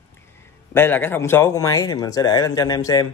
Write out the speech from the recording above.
Đây là cái thông số của máy thì mình sẽ để lên cho anh em xem.